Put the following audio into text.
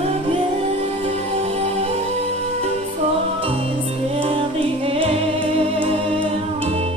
Again, fall is in the air.